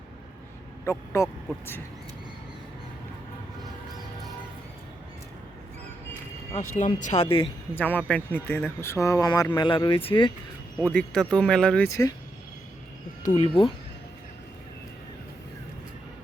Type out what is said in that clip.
টক টক করছে। আসলাম ছাদে জামা প্যান্ট নিতে। দেখো সব আমার মেলা রয়েছে, ওদিকটা তো মেলা রয়েছে, তুলবো।